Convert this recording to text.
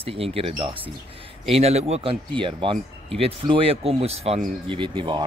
Een keer 'n dag sien. En hulle ook hanteer, want jy weet, vlooie kom mos van jy weet nie waar.